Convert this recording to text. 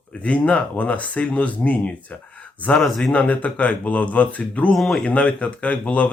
Війна, вона сильно змінюється. Зараз війна не така, як була в 22-му, і навіть не така, як була в